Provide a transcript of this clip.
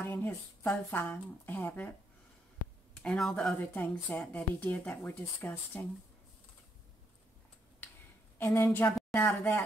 In his FOFI habit and all the other things that he did that were disgusting. And then jumping out of that